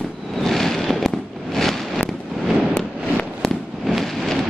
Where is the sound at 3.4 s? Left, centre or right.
Centre.